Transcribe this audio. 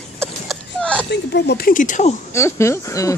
I think I broke my pinky toe.